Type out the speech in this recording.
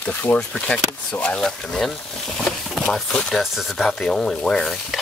The floor is protected, so I left them in. My foot dust is about the only wear.